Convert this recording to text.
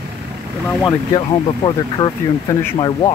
And I want to get home before the curfew and finish my walk.